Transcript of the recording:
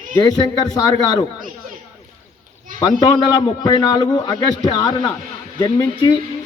Jayashankar sir గారు 1934 August 6న జన్మించి.